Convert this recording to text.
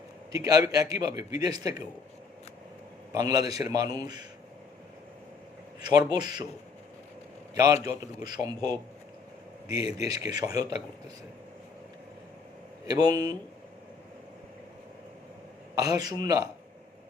ঠিক একইভাবে বিদেশ থেকেও বাংলাদেশের মানুষ সর্বস্ব যার যতটুকু সম্ভব দিয়ে দেশকে সহায়তা করতেছে। এবং আহাসুন্না।